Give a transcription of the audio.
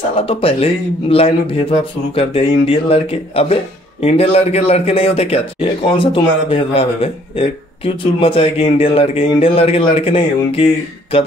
साला तो पहले ही लाइन में भेदभाव शुरू कर दिया, इंडियन लड़के। अबे इंडियन लड़के लड़के नहीं होते क्या? ये कौन सा तुम्हारा भेदभाव है बे? ये क्यों चुल मचाए कि इंडियन लड़के लड़के नहीं है, उनकी।